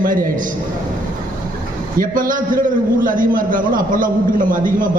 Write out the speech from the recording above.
மாதிரி ஆயிடுச்சு. எப்பெல்லாம் திருடர்கள் ஊரில் அதிகமாக இருக்காங்களோ அப்பெல்லாம் வீட்டுக்கு நம்ம அதிகமாக.